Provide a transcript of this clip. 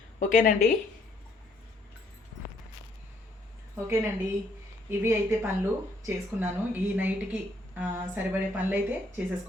ఓకేనండి. ఓకేనండి, ఇవి అయితే పనులు చేసుకున్నాను. ఈ నైట్కి సరిపడే పనులు అయితే చేసేసుకున్నాను.